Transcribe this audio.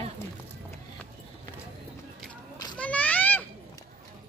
Mana?